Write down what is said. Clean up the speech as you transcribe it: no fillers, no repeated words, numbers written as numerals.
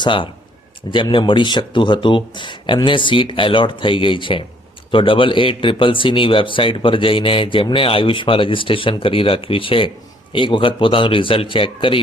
જેમને મળી શકતું હતું એમને સીટ એલોટ થઈ ગઈ છે. તો AACCCની વેબસાઇટ પર જઈને જેમણે આયુષમાં રજિસ્ટ્રેશન કરી રાખ્યું છે, એક વખત પોતાનું રિઝલ્ટ ચેક કરી.